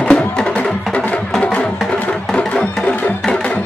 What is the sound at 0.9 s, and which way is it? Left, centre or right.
Music, left.